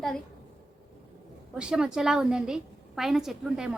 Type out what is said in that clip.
అది వర్షం వచ్చేలా ఉందండి. పైన చెట్లు ఉంటాయి.